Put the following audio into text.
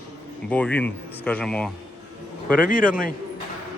Бо він, скажімо, перевірений.